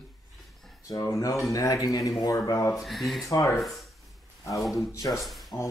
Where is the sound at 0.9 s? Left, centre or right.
Left.